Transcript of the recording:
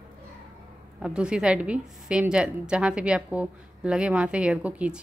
अब दूसरी साइड भी सेम, जहाँ से भी आपको लगे वहाँ से हेयर को कीजिए।